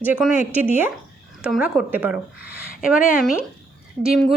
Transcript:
যে কোনো একটি দিয়ে তোমরা করতে পারো। এবারে আমি ডিমগুলো।